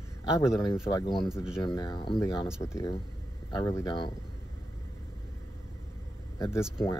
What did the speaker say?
I really don't even feel like going into the gym now. I'm gonna be honest with you. I really don't. At this point,